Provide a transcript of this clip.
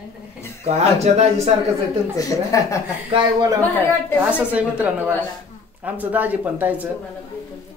काय आमच्या दाजी सारखंच आहे तुमचं तर. काय बोला काय असंच आहे मित्रांनो बघा. आमचं दाजी पण ताईचं. तुम्हाला भेटून.